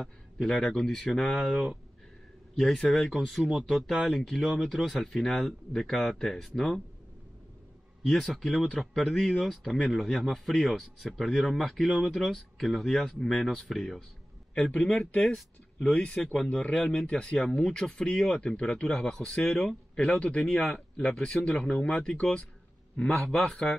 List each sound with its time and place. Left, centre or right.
0.0 s speech: centre
4.1 s speech: centre
8.0 s speech: centre
14.7 s speech: left
15.0 s speech: centre
16.4 s speech: left
20.0 s speech: left